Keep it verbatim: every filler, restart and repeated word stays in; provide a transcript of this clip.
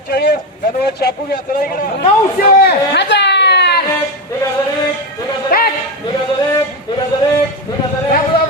चाळीस धन्यवाद. शापू घ्या, चला इकडं. नऊशे. हजार. एक हजार एक, एक हजार एक, एक हजार एक, एक हजार एक, एक हजार एक.